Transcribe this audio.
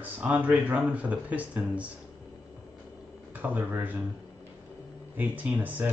Andre Drummond for the Pistons. Color version. 18 of 7.